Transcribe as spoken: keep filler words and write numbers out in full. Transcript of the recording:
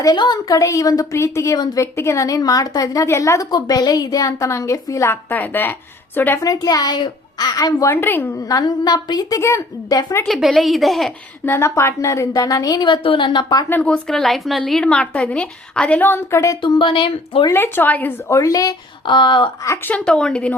ಅದೆಲ್ಲೋ ಒಂದ್ ಕಡೆ ಈ ಒಂದು ಪ್ರೀತಿಗೆ, ಒಂದು ವ್ಯಕ್ತಿಗೆ ನಾನೇನ್ ಮಾಡ್ತಾ ಇದ್ದೀನಿ, ಅದು ಎಲ್ಲದಕ್ಕೂ ಬೆಲೆ ಇದೆ ಅಂತ ನನಗೆ ಫೀಲ್ ಆಗ್ತಾ ಇದೆ. So definitely I I am wondering, ನನ್ನ ಪ್ರೀತಿಗೆ ಡೆಫಿನೆಟ್ಲಿ ಬೆಲೆ ಇದೆ ನನ್ನ ಪಾರ್ಟ್ನರ್ ಇಂದ. ನಾನೇನಿವತ್ತು ನನ್ನ ಪಾರ್ಟ್ನರ್ಗೋಸ್ಕರ ಲೈಫ್ನ ಲೀಡ್ ಮಾಡ್ತಾ ಇದ್ದೀನಿ, ಅದೆಲ್ಲೋ ಒಂದ್ ಕಡೆ ತುಂಬಾನೇ ಒಳ್ಳೆ ಚಾಯ್ಸ್, ಒಳ್ಳೆ ಆಕ್ಷನ್ ತಗೊಂಡಿದ್ದೀನಿ.